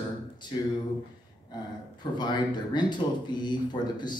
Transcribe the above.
To provide the rental fee for the facility.